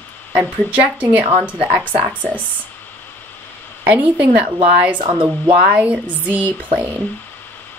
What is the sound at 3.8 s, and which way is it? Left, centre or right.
A woman's voice, right.